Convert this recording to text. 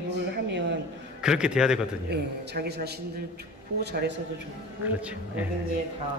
하면 그렇게 돼야 되거든요. 예, 자기 자신들 좋고 잘해서도 좋고 그렇죠. 모든 게 다.